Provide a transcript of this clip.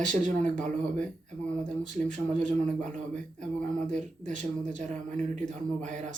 দেশের জন্য অনেক ভালো হবে এবং আমাদের মুসলিম সমাজের জন্য অনেক ভালো হবে এবং আমাদের দেশের মধ্যে যারা মাইনরিটি ধর্ম ভাইয়েরা।